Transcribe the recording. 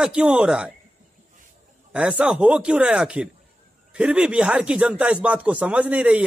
क्यों हो रहा है, ऐसा हो क्यों रहा है आखिर? फिर भी बिहार की जनता इस बात को समझ नहीं रही।